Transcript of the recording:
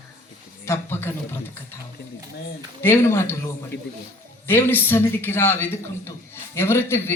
తప్పక నువ్వు బ్రతుకుతావు. దేవుని మాట లోబడి దేవుని సన్నిధికి రా వెదుకుంటూ ఎవరైతే.